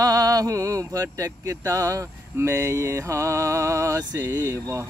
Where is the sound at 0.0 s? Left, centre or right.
Right.